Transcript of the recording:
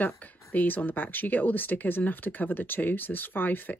Stuck these on the back. So you get all the stickers, enough to cover the two. So there's 5 for